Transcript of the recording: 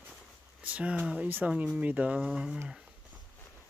자, 이상입니다.